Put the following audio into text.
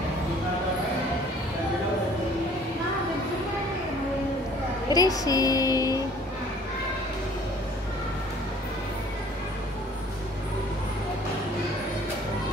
Rishi.